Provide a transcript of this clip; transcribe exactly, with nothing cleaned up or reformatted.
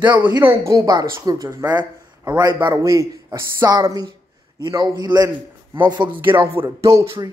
Devil, he don't go by the scriptures, man. All right, by the way, a sodomy, you know, he letting motherfuckers get off with adultery.